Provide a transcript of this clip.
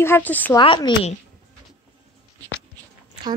You have to slap me? Calm.